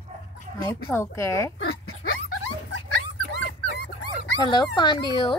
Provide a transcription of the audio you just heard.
Hi, Poker. Hello, Fondue.